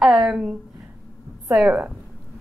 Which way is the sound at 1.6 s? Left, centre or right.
Centre.